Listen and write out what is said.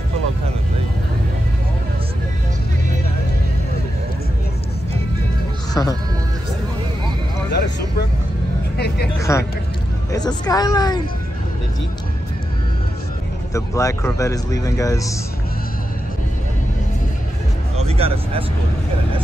Pull up kind of late. Is that a Supra? It's a Skyline. The black Corvette is leaving, guys. Oh, he got us escort.